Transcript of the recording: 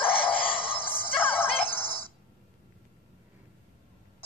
Stop me!